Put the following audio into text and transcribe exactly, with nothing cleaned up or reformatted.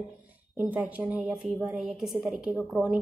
Infection है या fever है या किसी तरीके का क्रॉनिक।